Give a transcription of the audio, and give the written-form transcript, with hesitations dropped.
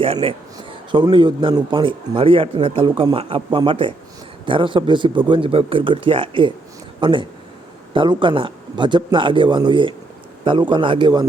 અને સૌની યોજનાનું પાણી માળિયાહાટીના તાલુકામાં આપવા માટે ધારાસભ્ય શ્રી ભગવાનજીભાઈ કરગઠિયાએ અને તાલુકાના ભાજપના આગેવાનોએ તાલુકાના આગેવાનો.